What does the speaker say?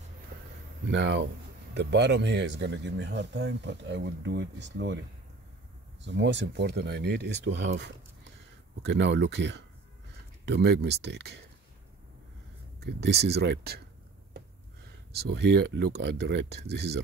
Now the bottom here is going to give me a hard time, but I will do it slowly. The most important I need is to have, okay, now look here, don't make mistake. Okay, this is red. So here, look at the red. This is